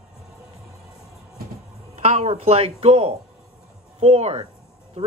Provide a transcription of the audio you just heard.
Power play goal. 4, 3.